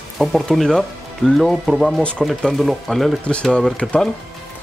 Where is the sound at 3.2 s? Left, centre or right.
Left.